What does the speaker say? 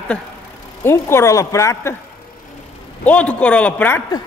Um Corolla prata, outro Corolla prata.